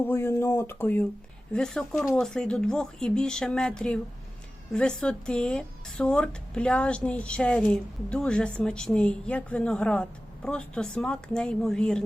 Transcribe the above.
Ноткою. Високорослий до 2 і більше метрів висоти, сорт пляжний чері. Дуже смачний, як виноград. Просто смак неймовірний.